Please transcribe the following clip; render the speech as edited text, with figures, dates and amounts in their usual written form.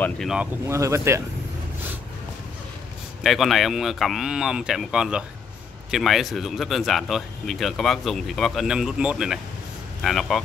Thì nó cũng hơi bất tiện. Đây con này ông cắm chạy một con rồi. Trên máy sử dụng rất đơn giản thôi. Bình thường các bác dùng thì các bác ấn nút mode này này, là nó có.